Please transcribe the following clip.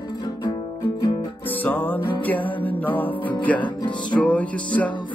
It's on again and off again, destroy yourself.